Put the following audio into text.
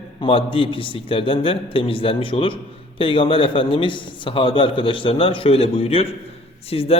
Maddi pisliklerden de temizlenmiş olur. Peygamber Efendimiz sahabe arkadaşlarına şöyle buyuruyor. Sizden